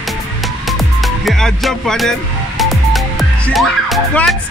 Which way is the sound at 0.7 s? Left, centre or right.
Centre.